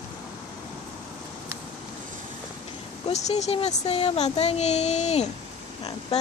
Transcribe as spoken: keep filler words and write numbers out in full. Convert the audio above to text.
꽃씨 심었어요, 마당에. 아빠.